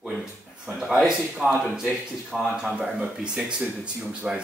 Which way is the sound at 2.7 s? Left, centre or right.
Centre.